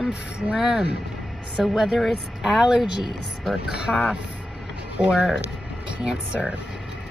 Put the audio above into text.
Phlegm. So whether it's allergies or cough or cancer,